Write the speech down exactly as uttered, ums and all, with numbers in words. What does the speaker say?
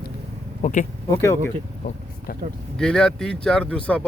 Okay. Okay okay. Okay, start. गेल्या तीन चार दिवसापासून.